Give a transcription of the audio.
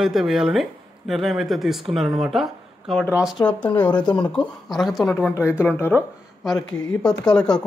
అయితే వేయాలని నిర్ణయం అయితే తీసుకున్నారనమాట. కాబట్టి రాష్ట్ర వ్యాప్తంగా ఎవరైతే మనకు అర్హత ఉన్నటువంటి రైతులు ఉంటారో వారికి ఈ పథకాలే కాకుండా.